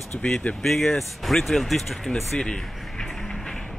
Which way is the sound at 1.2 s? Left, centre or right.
Centre.